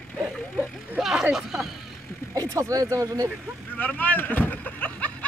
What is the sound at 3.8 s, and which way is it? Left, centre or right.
Vehicle, left.